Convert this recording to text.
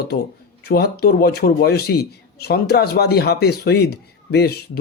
74 বছর বয়সী সন্ত্রাসবাদী হাফেজ সঈদ বেশ।